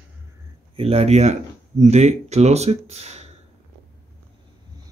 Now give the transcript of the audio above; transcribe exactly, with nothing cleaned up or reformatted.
El área de closet.